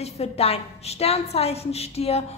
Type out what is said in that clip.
Für dein Sternzeichen Stier.